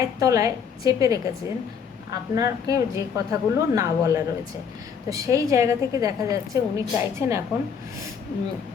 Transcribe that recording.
তলায় চেপে রেখেছেন আপনাকে যে কথাগুলো না বলা রয়েছে। তো সেই জায়গা থেকে দেখা যাচ্ছে উনি চাইছেন এখন।